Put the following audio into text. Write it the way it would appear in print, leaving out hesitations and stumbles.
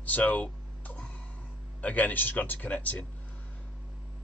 So again, it's just gone to connecting.